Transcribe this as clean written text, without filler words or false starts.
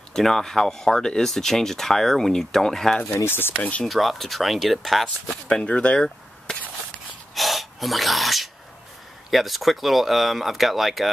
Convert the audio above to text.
Do you know how hard it is to change a tire when you don't have any suspension drop to try and get it past the fender there? Oh my gosh. Yeah, this quick little, I've got like